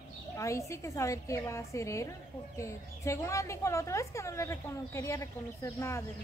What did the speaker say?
Ahí sí que saber qué va a hacer él, porque según él dijo la otra vez que no le quería reconocer nada del